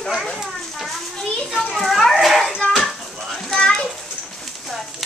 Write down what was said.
Please don't.